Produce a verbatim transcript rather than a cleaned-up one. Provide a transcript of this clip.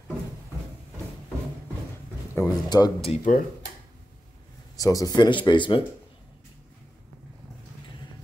It was dug deeper. So it's a finished basement.